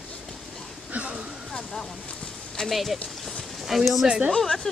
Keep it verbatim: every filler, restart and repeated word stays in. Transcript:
I made it. Are we almost there? Oh, that's a